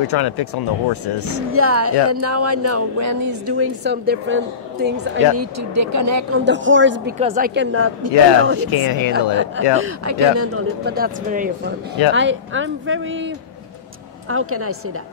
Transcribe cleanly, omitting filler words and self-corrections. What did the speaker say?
We're trying to fix on the horses. Yeah, and now I know when he's doing some different things, I need to disconnect on the horse because I cannot. Yeah, you can't handle it. Yep. I can't handle it, but that's very fun. I'm very, how can I say that?